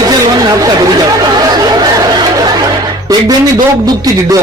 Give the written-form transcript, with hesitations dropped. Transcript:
છે, લોનના હપ્તા ભરી જાઓ. એક બેનની ડોક દુખતી હતી, ડોક.